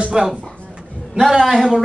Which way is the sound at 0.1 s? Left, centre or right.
Centre.